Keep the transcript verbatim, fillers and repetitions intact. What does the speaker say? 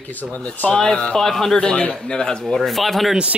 Is the one that's Five, uh, five hundred and never, never has water in it. five hundred.